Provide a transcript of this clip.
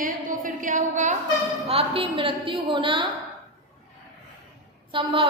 तो फिर क्या होगा, आपकी मृत्यु होना संभव।